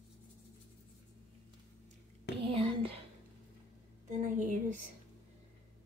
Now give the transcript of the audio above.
And then I use